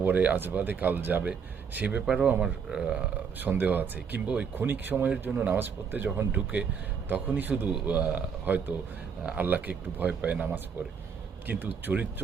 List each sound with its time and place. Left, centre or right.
0.0 s speech: right
2.0 s speech: centre
3.3 s speech: right